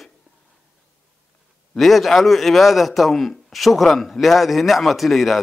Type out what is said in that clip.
Liyajcaluu cibaadatahum shukran lihadihi nicmati la yidhahdo.